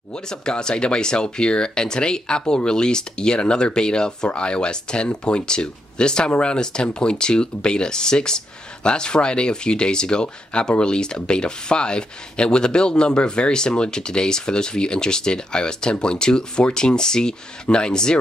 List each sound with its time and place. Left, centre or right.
0.1 s speech: centre